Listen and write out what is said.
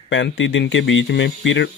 35 दिन के बीच में फिर।